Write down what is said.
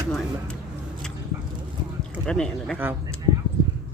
หน่อยบ่ ก็แน่เลยนะ ครับ